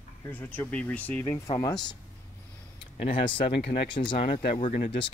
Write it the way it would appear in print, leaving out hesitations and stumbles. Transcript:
Here's what you'll be receiving from us. And it has 7 connections on it that we're going to disconnect.